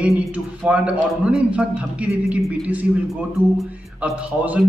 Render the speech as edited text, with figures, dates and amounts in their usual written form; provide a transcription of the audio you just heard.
Need to fund, और उन्होंने in fact धमकी दी थी कि BTC will go to 1,000।